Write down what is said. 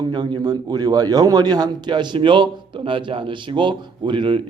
성령님은 우리와 영원히 함께 하시며 떠나지 않으시고 우리를